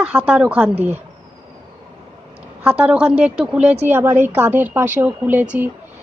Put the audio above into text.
হাতার ওখান দিয়ে একটু খুলেছি, আবার এই কাঁধের পাশেও খুলেছি।